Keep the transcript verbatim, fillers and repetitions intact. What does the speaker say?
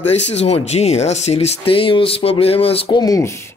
Esses Hondinha, assim, eles têm os problemas comuns.